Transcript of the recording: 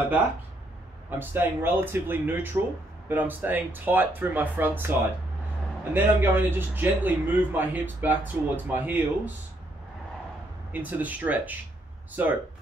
Back. I'm staying relatively neutral, but I'm staying tight through my front side. And then I'm going to just gently move my hips back towards my heels into the stretch. So